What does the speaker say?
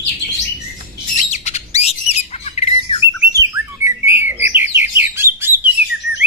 (no speech)